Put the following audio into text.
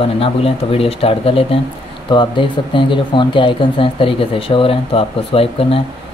ना भूलें। तो वीडियो स्टार्ट कर लेते हैं। तो आप देख सकते हैं कि जो फ़ोन के आइकन्स हैं इस तरीके से शो हो रहे हैं, तो आपको स्वाइप करना है।